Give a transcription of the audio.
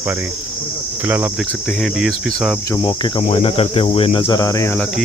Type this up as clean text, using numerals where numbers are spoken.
पा रहे हैं। फिलहाल आप देख सकते हैं डीएसपी साहब जो मौके का मुआयना करते हुए नजर आ रहे हैं। हालांकि।